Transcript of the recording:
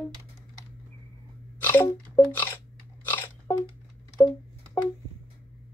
(no speech)